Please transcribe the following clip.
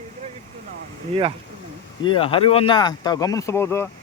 ಈ ಹರಿವನ್ನು ತಾವು ಗಮನಿಸಬಹುದು.